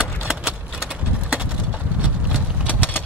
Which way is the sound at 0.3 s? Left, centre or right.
Centre.